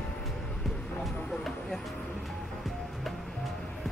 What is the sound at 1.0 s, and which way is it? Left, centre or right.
Vehicle, centre.